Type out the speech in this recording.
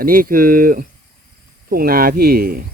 อันนี้คือ ทุ่งนาที่